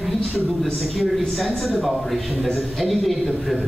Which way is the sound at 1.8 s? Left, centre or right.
Centre.